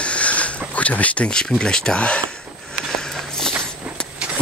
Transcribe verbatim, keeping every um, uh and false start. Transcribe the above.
Gut, aber ich denke, ich bin gleich da.